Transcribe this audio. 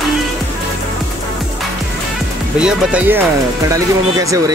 भैया बताइए खंडाली की मोमो कैसे हो रही?